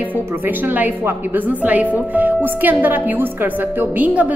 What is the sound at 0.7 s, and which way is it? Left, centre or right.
Speech, right.